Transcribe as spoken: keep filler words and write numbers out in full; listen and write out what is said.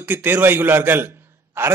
தேர்வாகியுள்ளார்கள்.